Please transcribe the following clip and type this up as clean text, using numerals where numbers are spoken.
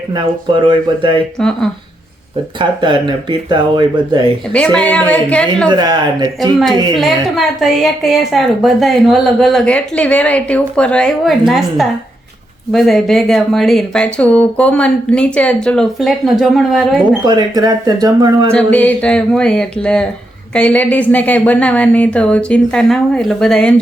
ના ઉપર હોય બધાય. ખાતા ને પીતા હોય બધાય. બેમાંય હવે શેરડી ને કેટલું જીંજરા ને એમાં ચીકી ને. ફ્લેટમાં તો એક એ સારું, બધાયનું અલગ અલગ એટલી વેરાયટી ઉપર આવી હોય ને નાસ્તા, બધાય ભેગા મળીને પાછું કોમન નીચે ચલો ફ્લેટનો જમણવાર હોય ને. બપોરે એક રાતે જમણવાર હોય. બે ટાઈમ હોય એટલે કઈ લેડીઝ ને કઈ બનાવવાની તો ચિંતા ના હોય, એટલે બધા.